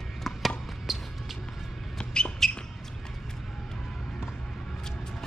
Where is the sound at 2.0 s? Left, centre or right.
Left.